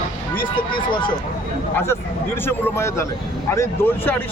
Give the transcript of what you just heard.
20 ते 30 वर्ष असे 150 मुलं मयत झाले आणि 200-250.